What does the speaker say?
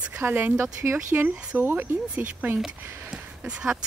Kalendertürchen so in sich bringt. Es hat